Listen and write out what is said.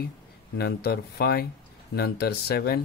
नंतर 5, नंतर 7.